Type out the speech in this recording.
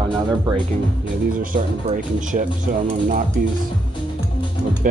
Now they're breaking. Yeah, these are starting to break and chip, so I'm gonna knock these.